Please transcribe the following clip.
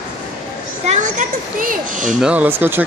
Dad, look at the fish. I know, let's go check.